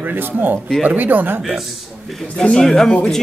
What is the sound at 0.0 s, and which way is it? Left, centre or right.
Speech, right.